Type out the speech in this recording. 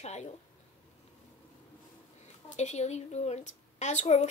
Child. If you leave the Asgore will.